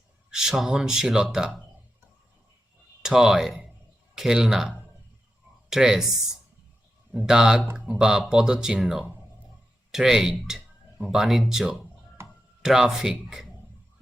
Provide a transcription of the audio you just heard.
সহনশীলতা। টয়, খেলনা। ট্রেস, দাগ বা পদচিহ্ন। ট্রেড, বাণিজ্য। ট্রাফিক।